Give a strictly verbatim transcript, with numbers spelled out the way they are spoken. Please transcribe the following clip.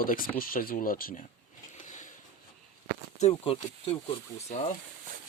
Spuszczać z ula, czy nie. Tył, tył korpusa.